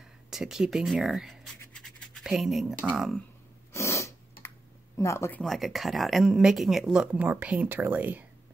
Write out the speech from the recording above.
to keeping your painting not looking like a cutout and making it look more painterly.